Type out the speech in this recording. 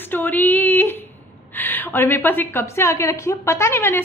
Story. और मेरे पास ये कब से आके रखी है पता नहीं, मैंने।